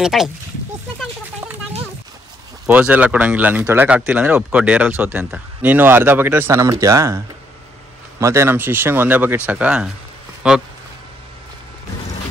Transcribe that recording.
Pose ಎಲ್ಲ ಕೊಡಂಗಿಲ್ಲ, ನಿಂಗೆ ತೊಳೆಯಕ್ಕೆ ಆಗ್ತಿಲ್ಲ ಅಂದರೆ ಒಪ್ಕೋ, ಡೇರಲ್ಲಿ ಸೋತೆ ಅಂತ. ನೀನು ಅರ್ಧ ಬಕೆಟಲ್ಲಿ ಸ್ನಾನ ಮಾಡ್ತೀಯಾ? ಮತ್ತೆ ನಮ್ಮ ಶಿಷ್ಯಂಗೆ ಒಂದೇ ಬಕೆಟ್ ಸಾಕಾ? ಓಕೆ.